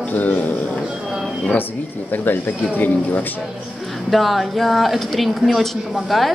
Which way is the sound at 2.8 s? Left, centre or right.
Left.